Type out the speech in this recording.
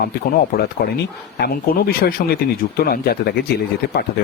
মাম্পি কোনো অপরাধ করেনি, এমন কোনো বিষয়ের সঙ্গে তিনি যুক্ত নন যাতে তাকে জেলে যেতে পাঠাতে।